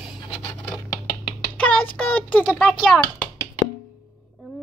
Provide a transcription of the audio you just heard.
Come on, let's go to the backyard.